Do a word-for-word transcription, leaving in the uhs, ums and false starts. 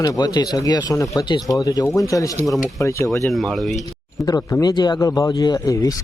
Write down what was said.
ને પચીસ, અગિયારસો ને પચીસ ભાવ થયો છે. ઓગણચાલીસ નંબર મગફળી છે, વજનમાં હળવી. મિત્રો, તમે જે આગળ ભાવ જોઈએ એ વીસ.